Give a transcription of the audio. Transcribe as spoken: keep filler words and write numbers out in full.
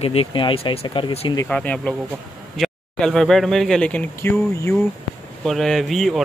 देखते हैं, आहिस्ता आहिस्ता करके सीन दिखाते हैं आप लोगों को। अल्फ़ाबेट मिल गया, लेकिन क्यू यू और वी और।